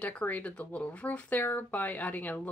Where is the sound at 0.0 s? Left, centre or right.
Left.